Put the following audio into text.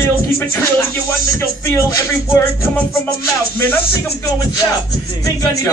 Keep it trill, you I know you'll feel every word coming from my mouth. Man, I think I'm going south. Think I need.